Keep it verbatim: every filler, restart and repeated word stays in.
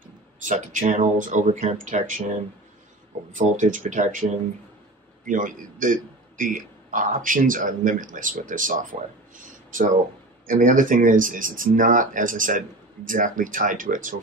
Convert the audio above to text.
Set the channels, overcurrent protection, overvoltage protection. You know, the, the options are limitless with this software. So, and the other thing is, is it's not, as I said, exactly tied to it. So